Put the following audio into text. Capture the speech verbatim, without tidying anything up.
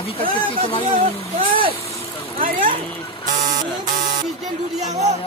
अभी तक कितनी सुनवाई हुई?